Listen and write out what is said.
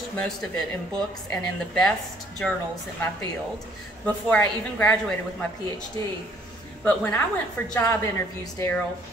Most of it in books and in the best journals in my field before I even graduated with my PhD. But when I went for job interviews, Derrell,